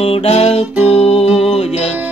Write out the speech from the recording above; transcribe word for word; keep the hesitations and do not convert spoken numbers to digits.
ដៅពួកយើង។